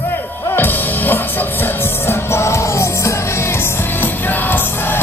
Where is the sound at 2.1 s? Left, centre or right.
Left.